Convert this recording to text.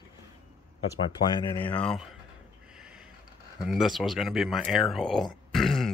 That's my plan anyhow. And this was going to be my air hole.